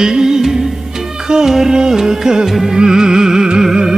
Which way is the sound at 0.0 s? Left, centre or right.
Centre.